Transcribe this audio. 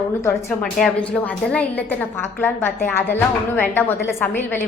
ஒன்றும் தொலைச்சிட மாட்டேன் அப்படின்னு சொல்லுவோம். அதெல்லாம் இல்லத்தை நான் பார்க்கலான்னு பார்த்தேன். அதெல்லாம் ஒன்றும் வேண்டாம், முதல்ல சமையல் வேலையை.